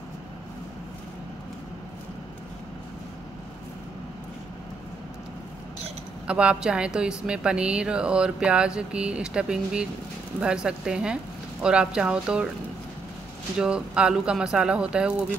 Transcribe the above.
अब आप चाहें तो इसमें पनीर और प्याज की स्टफिंग भी भर सकते हैं, और आप चाहो तो जो आलू का मसाला होता है वो भी।